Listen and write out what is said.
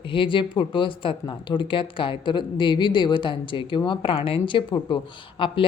हे जे फोटो असतात ना, थोडक्यात काय तर देवी देवतांचे किंवा प्राण्यांचे फोटो आपल्या.